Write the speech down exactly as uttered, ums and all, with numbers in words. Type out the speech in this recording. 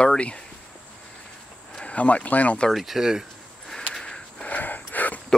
thirty. I might plan on thirty-two. But